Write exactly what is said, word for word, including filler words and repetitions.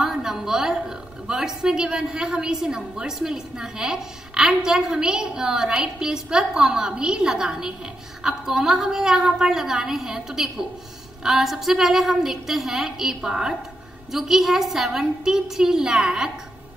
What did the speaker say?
Number words में given है, हमें इसे नंबर्स में लिखना है एंड then हमें राइट uh, प्लेस पर कॉमा भी लगाने हैं। अब कॉमा हमें यहाँ पर लगाने हैं तो देखो uh, सबसे पहले हम देखते हैं ए पार्ट जो कि है सेवेंटी थ्री लाख।